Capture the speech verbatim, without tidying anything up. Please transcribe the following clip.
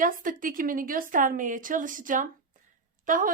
Yastık dikimini göstermeye çalışacağım. Daha